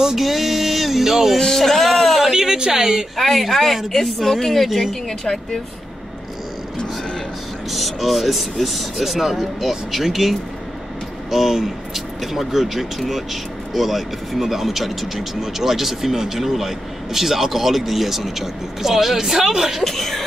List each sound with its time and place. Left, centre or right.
0.2 s music: centre
1.4 s a sound: centre
2.3 s speech: right
3.2 s speech: centre
7.7 s speech: centre
19.8 s speech: centre